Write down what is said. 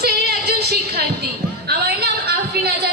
শ্রেণীর একজন শিক্ষার্থী। আমার নাম আফরিনা।